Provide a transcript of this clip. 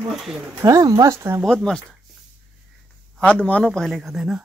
हैं, मस्त है, बहुत मस्त। आदि मानव पहले कहते हैं ना।